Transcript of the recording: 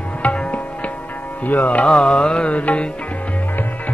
यार।